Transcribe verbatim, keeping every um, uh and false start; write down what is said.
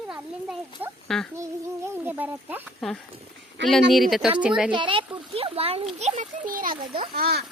ಅಲ್ಲಿಂದ ಹಿಡಿದು ಹಾ. ನೀರು ಹಿಂಗೆ ಹಿಂಗೆ ಬರುತ್ತೆ. ಹಾಂ, ಇಲ್ಲೊಂದು ನೀರಿದೆ, ತೋರಿಸ್ತೀನಿ ಬನ್ನಿ. ಕೆರೆ ಪೂರ್ತಿ ಒಣಗಿ ಮತ್ತೆ ನೀರಾಗೋದು.